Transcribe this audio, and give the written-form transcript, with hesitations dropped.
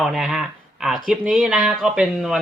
นะฮะคลิปนี้นะฮะก็เป็นวัน